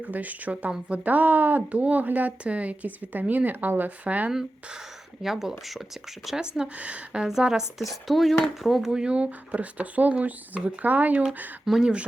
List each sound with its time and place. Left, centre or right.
0.0 s a woman's voice: right
1.1 s a woman's voice: right
4.3 s speech: centre
6.7 s speech: right
7.3 s speech: centre
7.8 s speech: centre; by 11.3 s right
11.6 s speech: centre